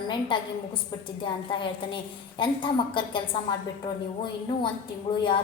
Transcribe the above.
ಪರ್ಮನೆಂಟಾಗಿ ಮುಗಿಸ್ಬಿಡ್ತಿದ್ದೆ ಅಂತ ಹೇಳ್ತಾನೆ. ಎಂಥ ಮಕ್ಕಳ ಕೆಲಸ ಮಾಡಿಬಿಟ್ರು ನೀವು, ಇನ್ನೂ ಒಂದು ತಿಂಗಳು ಯಾರು.